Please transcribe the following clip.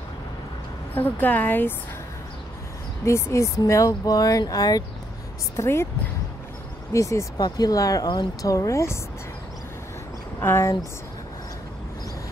Hello guys, this is Melbourne Art Street. This is popular on tourists and